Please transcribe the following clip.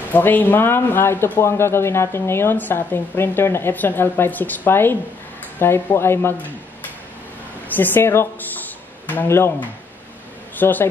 Okay ma'am, ito po ang gagawin natin ngayon sa ating printer na Epson L565. Tayo po ay mag Xerox ng long. So sa